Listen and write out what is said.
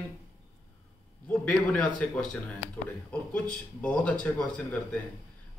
वो बेबुनियाद से क्वेश्चन हैं थोड़े, और कुछ बहुत अच्छे क्वेश्चन करते हैं।